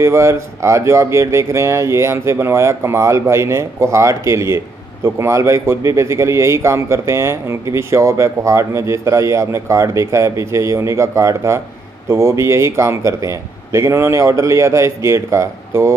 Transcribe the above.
Viewers, आज जो आप गेट देख रहे हैं ये हमसे बनवाया कमाल भाई ने कोहाट के लिए। तो कमाल भाई खुद भी बेसिकली यही काम करते हैं, उनकी भी शॉप है कोहाट में। जिस तरह ये आपने कार्ड देखा है पीछे, ये उन्हीं का कार्ड था, तो वो भी यही काम करते हैं। लेकिन उन्होंने ऑर्डर लिया था इस गेट का, तो।